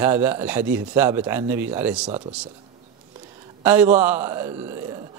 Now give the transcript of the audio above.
هذا الحديث الثابت عن النبي عليه الصلاة والسلام. أيضا.